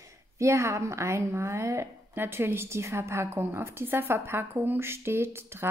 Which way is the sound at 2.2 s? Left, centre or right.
Right.